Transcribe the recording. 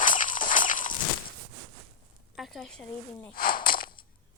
Arkadaşlar, iyi dinleyin.